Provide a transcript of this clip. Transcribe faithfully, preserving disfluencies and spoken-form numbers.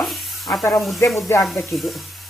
ಆ ಥರ ಮುದ್ದೆ ಮುದ್ದೆ ಆಗಬೇಕಿದು.